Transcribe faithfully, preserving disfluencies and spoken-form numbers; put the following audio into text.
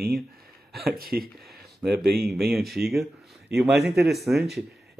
Aqui, né, bem, bem antiga. E o mais interessante